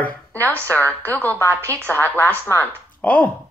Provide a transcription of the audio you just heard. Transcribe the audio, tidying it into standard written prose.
No, sir. Google bought Pizza Hut last month. Oh.